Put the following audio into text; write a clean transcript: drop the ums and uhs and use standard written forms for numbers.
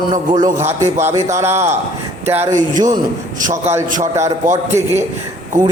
গোলক হাতে পাবে তারা। 13ই জুন সকাল 6টার পর থেকে 20।